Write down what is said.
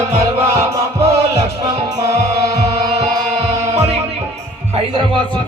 మరువామమ్మో లక్ష్మమ్మ. మరి హైదరాబాద్.